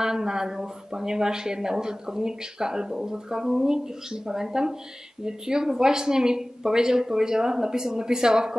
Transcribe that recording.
Bananów, ponieważ jedna użytkowniczka albo użytkownik, już nie pamiętam, YouTube właśnie mi powiedziała, napisała w